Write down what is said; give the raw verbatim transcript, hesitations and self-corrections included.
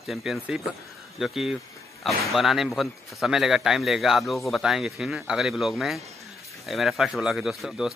Championship, जो कि अब बनाने में बहुत समय लगेगा, टाइम लगेगा। आप लोगों को बताएंगे फिर अगले ब्लॉग में। ये मेरा फर्स्ट ब्लॉग है दोस्तों। दोस्तों।